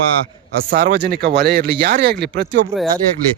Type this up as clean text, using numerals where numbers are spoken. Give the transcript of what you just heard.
ಸಾರ್ವಜನಿಕ ವಲಯ ಇರಲಿ, ಯಾರೇ ಆಗಲಿ, ಪ್ರತಿಯೊಬ್ಬರು ಯಾರೇ ಆಗಲಿ.